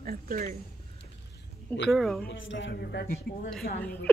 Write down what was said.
At 3. Girl. Stuff everywhere.